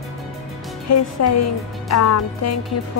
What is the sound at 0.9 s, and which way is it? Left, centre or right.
Music, left.